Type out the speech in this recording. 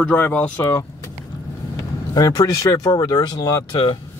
Overdrive also. I mean, pretty straightforward. There isn't a lot to